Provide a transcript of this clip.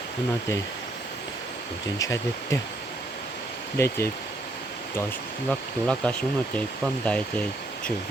Hnub no ces kuv ces ntshai tiag tiag. Dej ces tus laj kab xyoob no ces poj ntais ces tshwm.